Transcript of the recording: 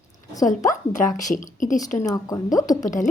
ಸ್ವಲ್ಪ ದ್ರಾಕ್ಷಿ, ಇದಿಷ್ಟನ್ನು ಹಾಕ್ಕೊಂಡು ತುಪ್ಪದಲ್ಲಿ.